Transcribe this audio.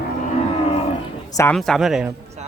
สามเท่าไหร่ครับ